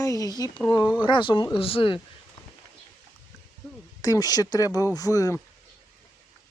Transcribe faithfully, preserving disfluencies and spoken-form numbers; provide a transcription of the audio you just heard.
Її про разом з тим, що треба в.